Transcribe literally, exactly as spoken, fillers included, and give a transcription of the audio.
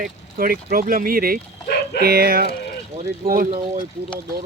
થોડીક પ્રોબ્લેમ એ રહી કે ઓરિજિનલ ન હોય, પૂરો દોરો.